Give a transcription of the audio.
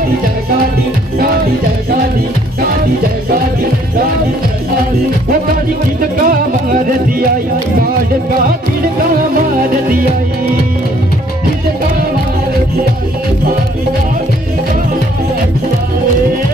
जय काली काली जय काली काली जय काली काली जय काली। ओ काली किडका मार दिया, काल का किडका मार दिया, किडका मार दिया।